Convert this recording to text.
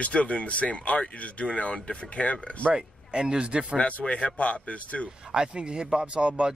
You're still doing the same art, you're just doing it on a different canvas. Right. And there's different... And that's the way hip-hop is, too. I think hip-hop's all about